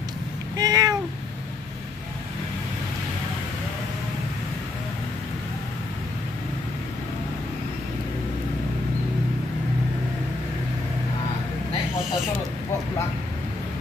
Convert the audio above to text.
Nah, naik motor tu, bawa pulang.